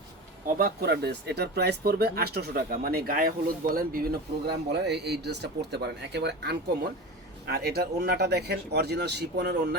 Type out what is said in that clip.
অবাক করা ড্রেস। এটার প্রাইস পড়বে 800 টাকা। মানে গায়ে হলুদ বলেন, বিভিন্ন প্রোগ্রাম বলেন, এই ড্রেসটা পরতে পারেন, একেবারে আনকমন। আর এটার ওড়নাটা দেখেন, অরিজিনাল শিপনের ওড়না।